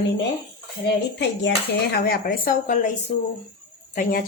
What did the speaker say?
બનીને રેડી થઈ ગયા છે. હવે આપણે સર્વ કરી લઈશું. તો અહીંયા.